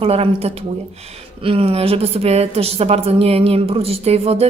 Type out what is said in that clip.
Kolorami tatuuję, żeby sobie też za bardzo nie brudzić tej wody.